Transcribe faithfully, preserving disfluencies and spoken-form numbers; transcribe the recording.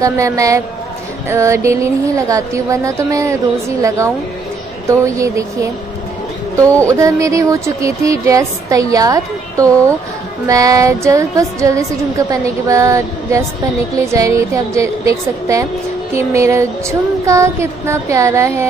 मैं मैं डेली नहीं लगाती हूँ, वरना तो मैं रोज़ ही लगाऊँ। तो ये देखिए, तो उधर मेरी हो चुकी थी ड्रेस तैयार। तो मैं जल्द बस जल्दी से झुमका पहनने के बाद ड्रेस पहनने के लिए जा रही थी। आप देख सकते हैं कि मेरा झुमका कितना प्यारा है।